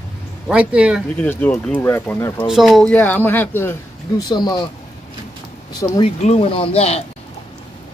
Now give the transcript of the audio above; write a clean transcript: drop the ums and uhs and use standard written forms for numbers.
Right there. You can just do a glue wrap on that probably. So yeah, I'm gonna have to do some re-gluing on that.